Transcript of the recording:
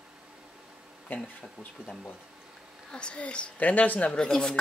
Πιάνε φακούς που ήταν πότε. Τώρα δεν τέλος να βρω το όνομα.